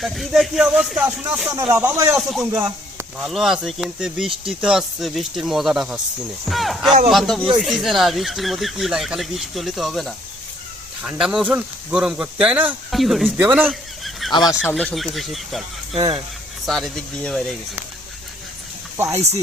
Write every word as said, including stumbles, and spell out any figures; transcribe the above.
তা কি দেখি অবস্থা শোনাচ্ছ না, ভালোই আছো তোমরা? ভালো আছে, কিন্তু বৃষ্টি তো আসছে, বৃষ্টির মজাটা পাচ্ছি না। আব্বা তো বুঝতেছে না বৃষ্টির মধ্যে কি লাগে, খালি বৃষ্টি হলে তো হবে না। ঠান্ডা মৌসুম গরম করতে হয় না, বুঝতে হবে না। আবার সামনে শুনতেছি শীতকাল, হ্যাঁ, চারিদিক দিয়ে বাইরে গেছে। পাইছি।